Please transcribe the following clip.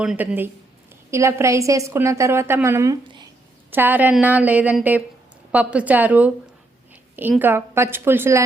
ఉంటుంది. ఇలా ఫ్రై చేసుకున్న తర్వాత మనం చారన్నా లేదంటే పప్పు చారు, ఇంకా పచ్చి పులుసులా.